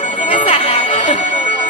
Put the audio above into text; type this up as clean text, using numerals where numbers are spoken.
จะไม่สั่นนะ